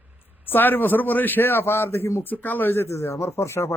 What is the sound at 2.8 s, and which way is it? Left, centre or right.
Speech, left.